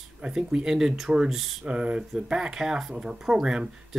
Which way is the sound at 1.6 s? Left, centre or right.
Right.